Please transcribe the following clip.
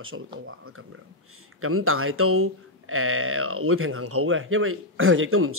數到啊咁樣。咁但係都會平衡好嘅，因為亦都唔。